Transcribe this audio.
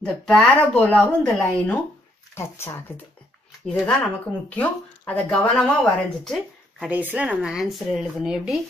இந்த பேரபோலாவும் இந்த லைனும் டச் ஆகுது. இதுதான் நமக்கு முக்கியம். அதை கவனமா வரைஞ்சிட்டு கடைசியில நம்ம ஆன்சர் எழுதணும். எப்படி?